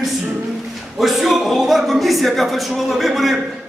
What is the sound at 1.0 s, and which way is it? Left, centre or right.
Speech, centre.